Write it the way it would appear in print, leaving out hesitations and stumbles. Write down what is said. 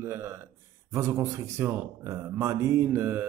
Vasoconstriction maligne.